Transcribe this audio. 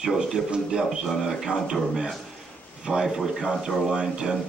Shows different depths on a contour map. 5-foot contour line, 10